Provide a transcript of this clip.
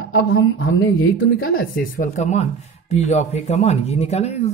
अब हमने यही तो निकाला है, शेषफल का मान, P of ए का मान ये निकाला है।